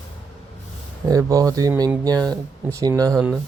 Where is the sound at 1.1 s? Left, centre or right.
Centre.